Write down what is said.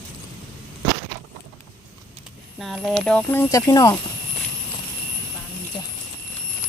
หน้าแลดอกหนึงจ้ะพี่น้อง บานจ้ะ